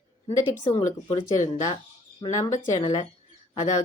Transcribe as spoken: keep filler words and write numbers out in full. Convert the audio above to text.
இந்த டிப்ஸ் உங்களுக்கு பிடிச்சிருந்தா நம்ம சேனலை, அதாவது.